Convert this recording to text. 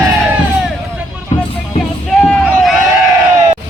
Rashidpur block. আছে।